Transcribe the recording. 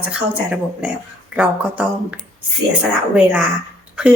จะเข้าใจระบบแล้ว เราก็ต้องเสียสละเวลาเพื่อ